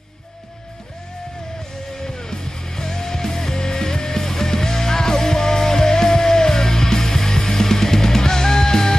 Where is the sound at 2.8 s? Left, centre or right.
Centre.